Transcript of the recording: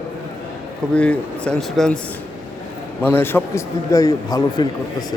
খুবই সেন্সিটেন্স, মানে সব কিছু দিক দিয়েই ভালো ফিল করতেছে।